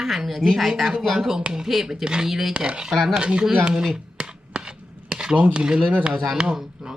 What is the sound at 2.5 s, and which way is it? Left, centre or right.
Speech, right.